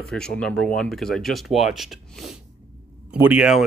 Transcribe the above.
Official number one because I just watched Woody Allen.